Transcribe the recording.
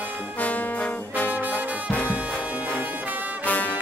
(no speech)